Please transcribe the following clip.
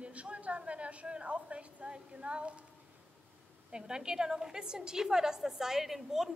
Den Schultern, wenn ihr schön aufrecht seid, genau. Sehr gut, dann geht er noch ein bisschen tiefer, dass das Seil den Boden